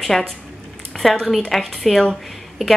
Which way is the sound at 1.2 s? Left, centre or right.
Centre.